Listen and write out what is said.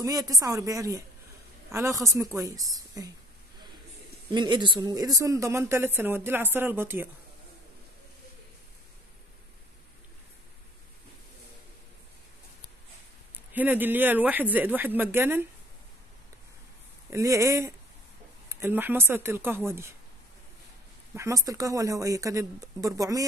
349 ريال، على خصم كويس اهي من اديسون. واديسون ضمان 3 سنوات. دي العصارة البطيئة. هنا دي اللي هي 1+1 مجانا، اللي هي إيه المحمصة القهوة دي، محمصة القهوة الهوائية كانت ب400.